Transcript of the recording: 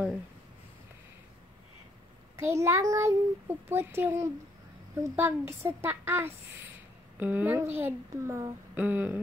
Kailangan puput yung bag sa taas ng head mo.